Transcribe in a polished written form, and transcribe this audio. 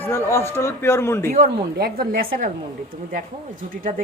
অস্ট্রেল pure মুন্ডি। Pure মুন্ডি, একদম ন্যাচারাল মুন্ডি। তুমি দেখো ঝুটিটা।